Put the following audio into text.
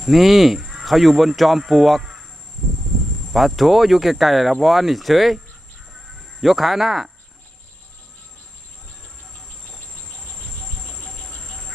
นี่เขาอยู่บนจอมปลวก ปะโถอยู่ใกล้ๆแล้วบอนี่เฉย ยกขาหน้า